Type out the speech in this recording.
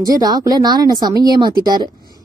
ராகுல Narayanasamy ஏமாத்திட்டாரு.